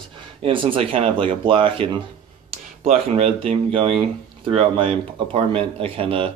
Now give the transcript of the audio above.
And since I kind of have like a black and red theme going throughout my apartment, I kind of